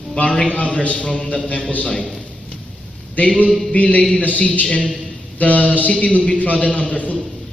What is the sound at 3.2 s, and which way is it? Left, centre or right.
A man's voice, left.